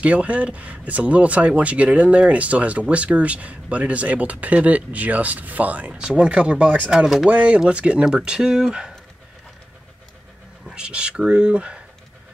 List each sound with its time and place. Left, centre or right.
0.0 s speech: right
5.9 s speech: centre
10.7 s speech: centre